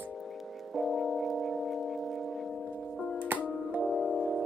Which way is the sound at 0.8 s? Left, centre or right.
Centre.